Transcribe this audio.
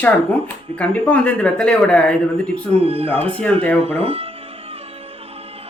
இருக்கும். இது கண்டிப்பாக வந்து இந்த வெத்தலையோட இது வந்து டிப்ஸும் உங்களுக்கு அவசியம் தேவைப்படும்.